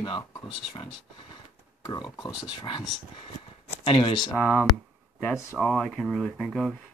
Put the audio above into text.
Female closest friends. Girl closest friends. Anyways, that's all I can really think of.